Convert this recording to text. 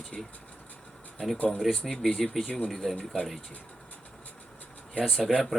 आणि काँग्रेसने BJPची उमेदवारी काढायची. ह्या सगळ्या.